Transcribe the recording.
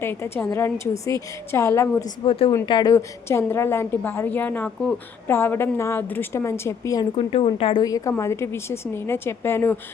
అయితే చంద్రాన్ని చూసి చాలా మురిసిపోతూ ఉంటాడు. చంద్ర లాంటి భార్య నాకు రావడం నా అదృష్టం అని చెప్పి అనుకుంటూ ఉంటాడు. ఇక మొదటి విషెస్ నేనే చెప్పాను.